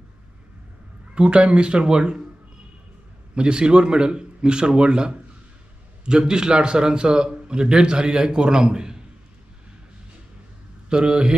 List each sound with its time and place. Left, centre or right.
1.1 s speech: right
3.3 s a man's voice: right
10.9 s a man's voice: right